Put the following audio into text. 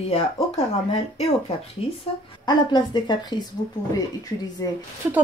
Au caramel et aux caprices. À la place des caprices, vous pouvez utiliser tout.